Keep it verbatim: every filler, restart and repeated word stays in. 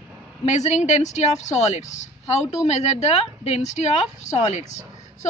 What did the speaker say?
Measuring density of solids. How to measure the density of solids. So